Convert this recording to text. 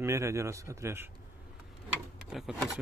Мерь один раз, отрежь. Так вот.